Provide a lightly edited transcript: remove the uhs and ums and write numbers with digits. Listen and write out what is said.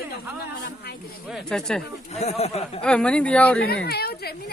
ꯆꯠ, ꯆꯠ꯫ ꯃꯅꯤꯡꯗ ꯌꯥꯎꯔꯤꯅꯦ꯫